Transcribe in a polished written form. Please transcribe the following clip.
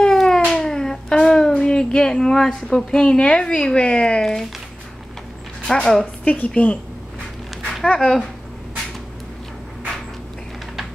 Yeah. Oh, you're getting washable paint everywhere. Uh-oh, sticky paint. Uh-oh.